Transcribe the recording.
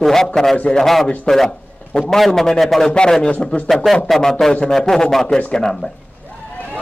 Hakkaraisia ja Haavistoja, mutta maailma menee paljon paremmin, jos me pystytään kohtaamaan toisemme ja puhumaan keskenämme.